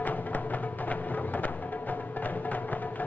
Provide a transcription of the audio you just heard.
(no speech)